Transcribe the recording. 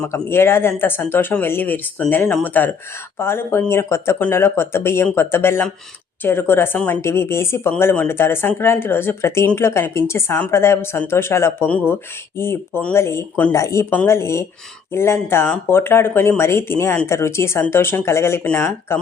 నమ్మకం. ఏడాది అంతా సంతోషం వెల్లివిరుస్తుందని నమ్ముతారు. పాలు పొంగిన కొత్త కుండలో కొత్త బియ్యం, కొత్త బెల్లం, చెరుకు రసం వంటివి వేసి పొంగలి వండుతారు. సంక్రాంతి రోజు ప్రతి ఇంట్లో కనిపించే సాంప్రదాయపు సంతోషాల పొంగు ఈ పొంగలి కుండ. ఈ పొంగలి ఇల్లంతా పోట్లాడుకొని మరీ తినే అంత రుచి, సంతోషం కలగలిపిన.